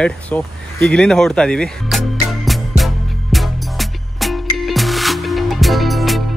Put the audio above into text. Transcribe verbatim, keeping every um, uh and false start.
So ಈಗ ಇಲ್ಲಿಂದ ಹೊರಡ್ತಾ ಇದ್ದೀವಿ.